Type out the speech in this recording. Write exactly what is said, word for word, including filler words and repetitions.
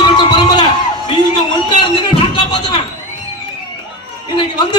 பரம்பரை. நீங்க ஒண்ணா இருந்தீங்கன்னா நான் காப்பாத்துவேன். இன்னைக்கு வந்து.